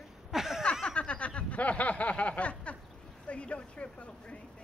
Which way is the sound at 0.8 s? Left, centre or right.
Left.